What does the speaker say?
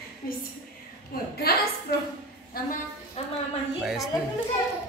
Bisa. Ngegas, bro. Ama, ama, ama, iya, Mbak Esti. Dulu, sayang.